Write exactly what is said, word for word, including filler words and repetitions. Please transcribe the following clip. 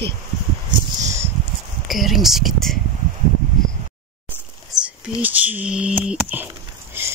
Kering sikit. Sebiji.